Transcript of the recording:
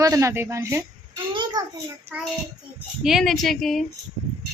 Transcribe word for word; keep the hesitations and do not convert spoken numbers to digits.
పోతున్నారు దీపాంశి? ఏం తెచ్చేకి?